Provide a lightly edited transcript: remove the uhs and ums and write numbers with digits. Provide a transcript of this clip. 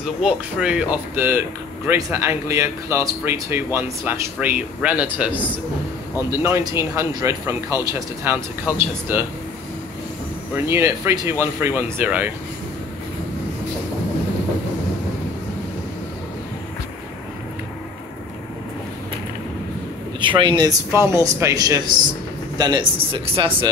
The walkthrough of the Greater Anglia Class 321/3 Renatus on the 1900 from Colchester Town to Colchester. We're in Unit 321310. The train is far more spacious than its successor,